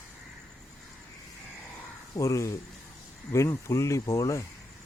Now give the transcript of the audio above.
ஒரு வெண்புள்ளி போல.